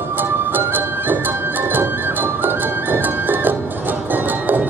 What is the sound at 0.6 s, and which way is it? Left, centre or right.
Music, right.